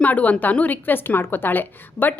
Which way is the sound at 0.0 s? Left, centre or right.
Left.